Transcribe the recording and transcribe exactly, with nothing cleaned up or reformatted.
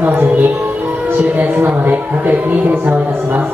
の順に終点須磨まで各駅に停車をいたします。